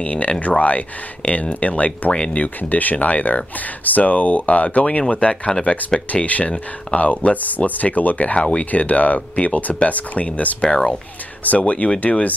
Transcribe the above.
And dry in like brand new condition either. So going in with that kind of expectation, let's take a look at how we could be able to best clean this barrel. So what you would do is